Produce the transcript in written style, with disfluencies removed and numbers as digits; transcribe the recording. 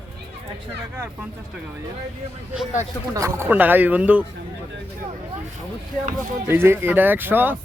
100 টাকা আর 50 টাকা ভাইয়া। কোনটা 100, কোনটা? কোনটা খাবি বন্ধু? এই যে এটা 100।